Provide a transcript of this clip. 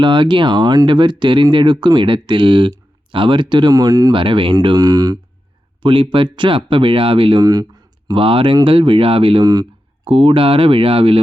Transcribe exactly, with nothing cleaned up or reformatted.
கடவுளாகிய ஆண்டவர் தெரிந்தெடுக்கும் இடத்தில் அவர் திருமுன் வரவேண்டும். புளிப்பற்ற அப்ப விழாவிலும் வாரங்கள் விழாவிலும் கூடார விழாவிலும்.